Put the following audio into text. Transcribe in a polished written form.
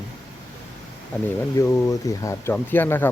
อันนี้มันอยู่ที่หาดจอมเทียนนะครับ